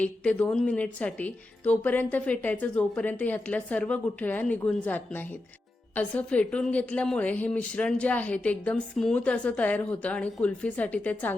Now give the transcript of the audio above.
1 ते 2 मिनिटसाठी तोपर्यंत फेटायचं जोपर्यंत ह्यातल्या सर्व गुठळ्या निघून जात नाहीत. असं फेटून घेतल्यामुळे हे मिश्रण जे आहे ते एकदम स्मूथ असं तयार होतं आणि कुल्फीसाठी ते चांगलं.